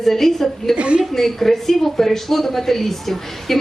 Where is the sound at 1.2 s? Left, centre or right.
Centre.